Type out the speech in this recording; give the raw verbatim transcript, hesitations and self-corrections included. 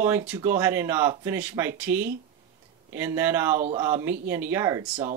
Going to go ahead and uh, finish my tea, and then I'll uh, meet you in the yard. So.